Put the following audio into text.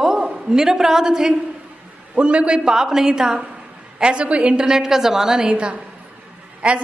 निरपराध थे, उनमें कोई पाप नहीं था, ऐसे कोई इंटरनेट का जमाना नहीं था, ऐसे।